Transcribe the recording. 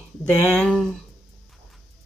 Then.